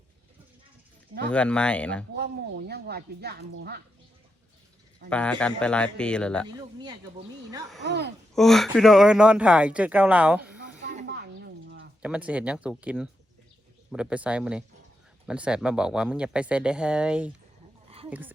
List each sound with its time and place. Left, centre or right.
1.3 s speech: centre
2.1 s speech: right
5.0 s speech: centre
7.9 s speech: right
8.4 s speech: centre
11.0 s a sound: right
12.0 s speech: centre